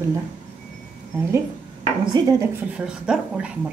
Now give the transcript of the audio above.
الله هاليك، ونزيد هذاك الفلفل الخضر والأحمر.